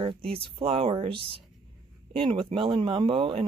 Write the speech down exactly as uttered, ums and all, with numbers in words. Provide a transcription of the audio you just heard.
These flowers in with Melon Mambo, and